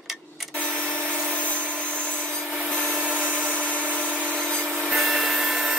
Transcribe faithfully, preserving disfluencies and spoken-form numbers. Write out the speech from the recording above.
(no speech)